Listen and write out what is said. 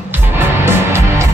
(no speech)